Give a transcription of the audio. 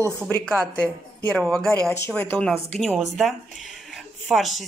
Полуфабрикаты первого горячего. Это у нас гнезда. Фарш.